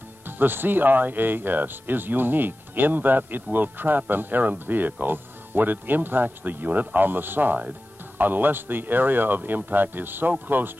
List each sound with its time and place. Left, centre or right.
0.3 s speech: right